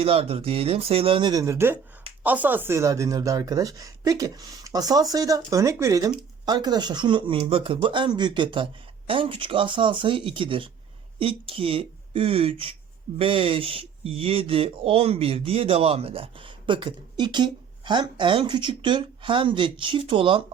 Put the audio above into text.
Sayılardır diyelim. Sayılara ne denirdi? Asal sayılar denirdi arkadaş. Peki asal sayıda örnek verelim. Arkadaşlar şunu unutmayın. Bakın bu en büyük detay. En küçük asal sayı 2'dir. 2, 3, 5, 7, 11 diye devam eder. Bakın 2 hem en küçüktür hem de çift olan.